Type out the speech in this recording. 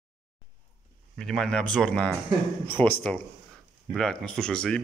Минимальный обзор на хостел. Блять, ну слушай, заеб.